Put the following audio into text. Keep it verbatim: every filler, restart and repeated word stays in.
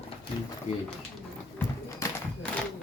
Page.